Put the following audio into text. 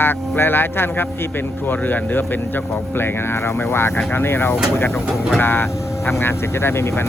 หลาย ๆ ท่านครับที่เป็นครัวเรือนหรือเป็นเจ้าของแปลงนะเราไม่ว่ากันคราวนี้เราคุยกันตรงๆเวลาทำงานเสร็จจะได้ไม่มีปัญ